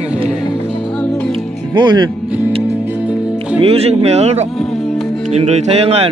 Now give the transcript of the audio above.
Hmu hi. Music hmel ro. Inrui thei a ngai.